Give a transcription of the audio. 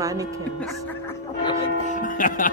Mannequins.